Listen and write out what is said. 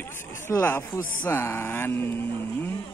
This is Lapusan.